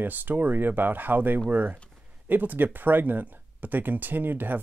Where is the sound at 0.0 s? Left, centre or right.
Right.